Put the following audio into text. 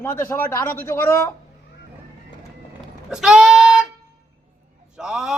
তোমাদের সবাই ডানা উঁচু করো। স্টার্ট!